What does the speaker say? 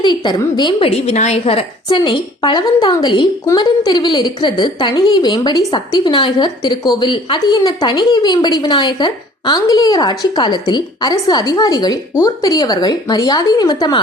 தரும் வேம்படி விநாயகர். சென்னை பழவந்தாங்கலில் குமரன் தெருவில் இருக்கிறது தணிகை வேம்படி சக்தி விநாயகர் திருக்கோவில். அது என்ன தணிகை வேம்படி விநாயகர்? ஆங்கிலேயர் ஆட்சி காலத்தில் அரசு அதிகாரிகள், ஊர் பெரியவர்கள் மரியாதை நிமித்தமாக